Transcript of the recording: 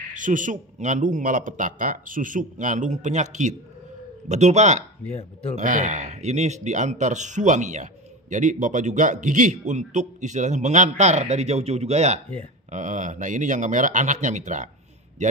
Susuk ngandung malapetaka, susuk ngandung penyakit. Betul, Pak? Iya, betul, betul. Nah, ini diantar suaminya. Jadi Bapak juga gigih untuk istilahnya mengantar dari jauh-jauh juga ya. Iya. Nah, ini yang kamera anaknya, Mitra.